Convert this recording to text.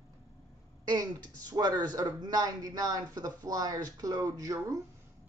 Inked sweaters out of 99 for the Flyers, Claude Giroux.